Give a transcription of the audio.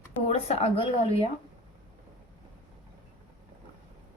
थोडंसं अगल घालूया.